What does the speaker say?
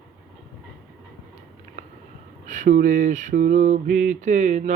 সুরে সুরভিতে।